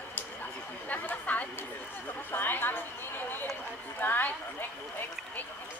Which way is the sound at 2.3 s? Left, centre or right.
Left.